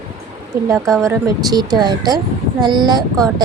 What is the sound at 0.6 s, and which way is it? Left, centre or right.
Speech, centre.